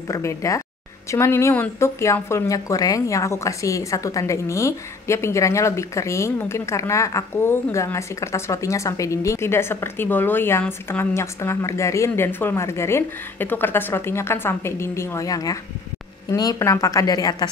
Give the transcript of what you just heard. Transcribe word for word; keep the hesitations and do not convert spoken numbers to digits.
Berbeda. Cuman ini untuk yang full minyak goreng yang aku kasih satu tanda ini, dia pinggirannya lebih kering, mungkin karena aku nggak ngasih kertas rotinya sampai dinding. Tidak seperti bolu yang setengah minyak setengah margarin dan full margarin, itu kertas rotinya kan sampai dinding loyang ya. Ini penampakan dari atas.